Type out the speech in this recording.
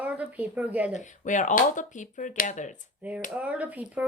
All the people gathered. Where all the people gathered. Where all the people